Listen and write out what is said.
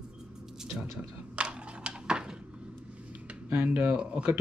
చాలు చాలు చాలు. అండ్ ఒక